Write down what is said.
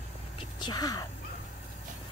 Good job.